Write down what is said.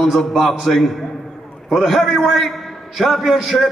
Of boxing for the heavyweight championship.